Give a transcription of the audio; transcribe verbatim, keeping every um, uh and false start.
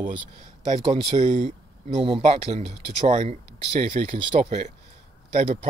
Was. They've gone to Norman Buckland to try and see if he can stop it. They've approached.